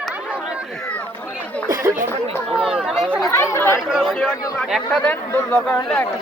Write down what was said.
একটা দেন, দরকার হলে একটা।